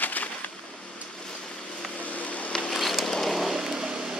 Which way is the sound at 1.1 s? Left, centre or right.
Left.